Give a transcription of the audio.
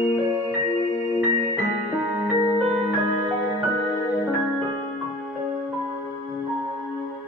(no speech)